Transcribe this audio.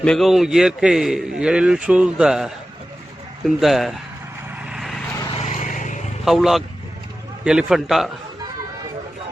மிகவும் இயற்கை எழில் சூழ்ந்த இந்த ஹவுலாக் எலிஃபண்டா.